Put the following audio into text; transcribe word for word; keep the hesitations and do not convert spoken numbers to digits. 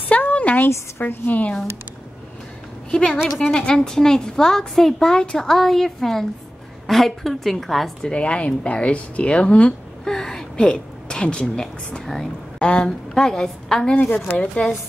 So nice for him. Okay, Bentley, we're gonna end tonight's vlog. Say bye to all your friends. I pooped in class today. I embarrassed you. Pay attention next time. Um, bye guys. I'm gonna go play with this.